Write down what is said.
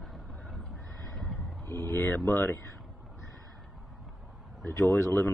Yeah, buddy. The joys of living.